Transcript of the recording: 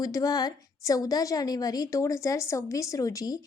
बुधवार 14 जानेवारी 2026 रोजी.